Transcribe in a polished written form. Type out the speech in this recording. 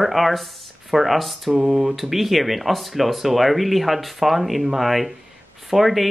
hours for us to be here in Oslo. So I really had fun in my 4-day.